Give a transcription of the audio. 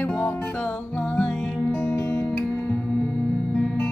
Walk the line.